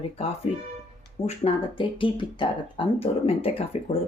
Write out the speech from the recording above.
Coffee ಉಷ್ಣ ಆಗುತ್ತೆ, tea ಪಿತ್ತ ಆಗುತ್ತೆ ಅಂಥವ್ರು ಮೆಂತ್ಯ ಕಾಫಿ ಕುಡಿದು.